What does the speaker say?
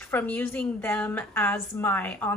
From using them as my